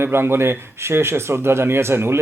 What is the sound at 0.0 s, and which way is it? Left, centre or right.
Speech, right.